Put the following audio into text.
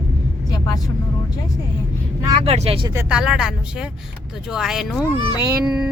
જ્યાં પાછળનો રોડ જાય છે ને આગળ જાય છે તે તાલાળાનું છે. તો જો આ એનું મેઇન.